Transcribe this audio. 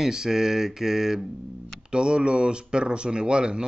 Que todos los perros son iguales, ¿no?